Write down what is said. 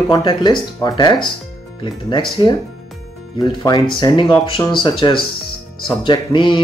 Contact list or tags. Click the next here. You will find sending options such as subject name,